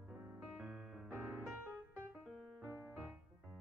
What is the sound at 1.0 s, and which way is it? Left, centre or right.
Music, right.